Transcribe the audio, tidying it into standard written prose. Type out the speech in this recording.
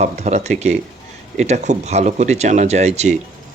ভাবধারা থেকে এটা খুব ভালো করে জানা যায় যে।